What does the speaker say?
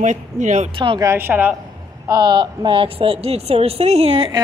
With, you know, Tunnel Guy, shout out, Max. Dude, so we're sitting here and